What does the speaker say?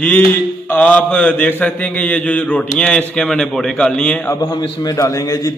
जी आप देख सकते हैं कि ये जो रोटियां हैं इसके मैंने बोरे कर लिए हैं। अब हम इसमें डालेंगे जी।